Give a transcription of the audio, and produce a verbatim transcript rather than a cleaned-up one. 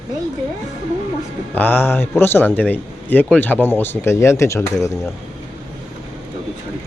메이드? 너무 맛있겠다. 아, 플러스는 안 되네. 얘 걸 잡아먹었으니까 얘한테는 줘도 되거든요. 여기 자리.